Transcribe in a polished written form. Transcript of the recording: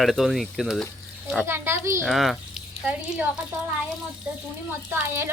അടുത്ത് വന്ന് നിൽക്കുന്നത്. കണ്ടാ ആ. ഈ ലോകത്തോളായ മൊത്തം തുണി മൊത്തം ആയാലും.